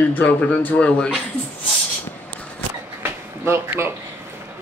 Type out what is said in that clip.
Drove it into a lake. Nope, nope.